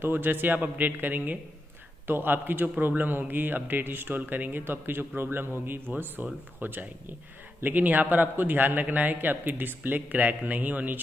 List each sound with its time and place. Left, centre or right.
0.0 s a man's voice: right